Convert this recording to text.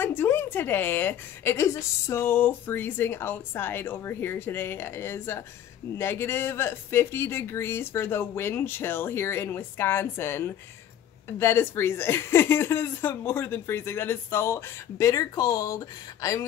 Doing today? It is so freezing outside over here today. It is negative 50 degrees for the wind chill here in Wisconsin. That is freezing. That is more than freezing. That is so bitter cold. I'm